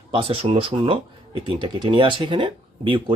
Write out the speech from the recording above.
5 0 0, এই তিনটা কেটে নিয়ে আসে এখানে বিয়োগ করে।